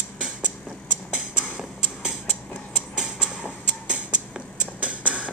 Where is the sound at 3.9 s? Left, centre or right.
Right.